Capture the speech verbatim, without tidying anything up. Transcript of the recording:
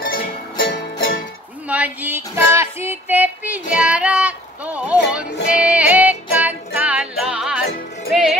Mañica, si te pillara, donde cantan las.